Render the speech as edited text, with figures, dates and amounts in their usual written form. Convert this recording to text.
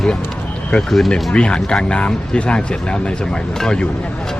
เรื่องก็คือหนึ่งวิหารกลางน้ำที่สร้างเสร็จแล้วในสมัยหลวงพ่ออยู่